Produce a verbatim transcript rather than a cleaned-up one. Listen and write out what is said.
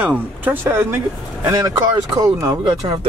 Trash ass nigga. And then the car is cold now. We gotta turn off the